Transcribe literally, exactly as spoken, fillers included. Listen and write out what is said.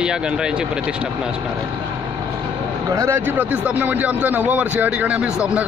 या गणरायाची प्रतिष्ठापना असणार आहे. गणरायाची प्रतिष्ठापना म्हणजे आमचं नववं वर्ष या ठिकाणी आम्ही स्थापना.